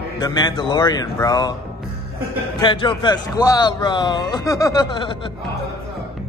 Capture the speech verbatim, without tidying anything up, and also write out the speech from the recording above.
The Mandalorian, bro. Pedro Pascal, bro.